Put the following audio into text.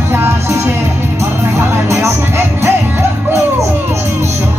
谢谢，我来。嘿嘿。